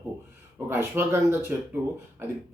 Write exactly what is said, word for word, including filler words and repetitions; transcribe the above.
ఒక అశ్వగంధ చెట్టు అది.